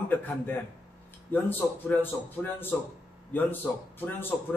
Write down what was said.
완벽한데 연속, 불연속, 불연속, 연속, 불연속,